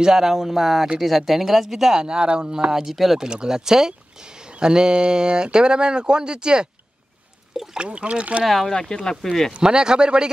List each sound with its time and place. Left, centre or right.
0.0 s speech: centre
2.0 s speech: right
2.7 s speech: centre
3.2 s speech: right
7.7 s speech: right
8.6 s speech: left
9.2 s speech: centre
9.5 s speech: right